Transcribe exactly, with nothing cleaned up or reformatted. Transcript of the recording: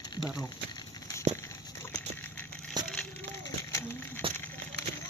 Barok.